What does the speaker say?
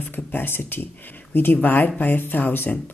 Capacity. We divide by 1,000.